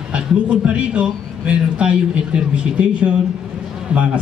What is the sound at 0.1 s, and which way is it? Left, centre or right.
A man's voice, right.